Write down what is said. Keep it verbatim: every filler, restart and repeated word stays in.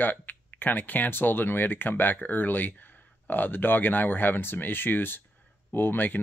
Got kind of canceled and we had to come back early. Uh, the dog and I were having some issues. We'll make